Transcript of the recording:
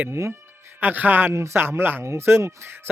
น อาคารสามหลังซึ่ง